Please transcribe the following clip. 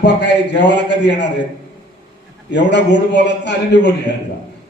काय जेवायला कधी येणार आहे, एवढा गोड बोलायचा आणि निघून यायचा.